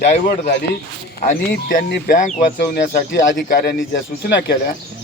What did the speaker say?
Divert झाली आणि त्यांनी बँक वाचवण्यासाठी अधिकाऱ्यांनी ज्या सूचना केल्या.